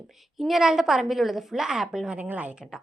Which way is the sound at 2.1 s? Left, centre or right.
Right.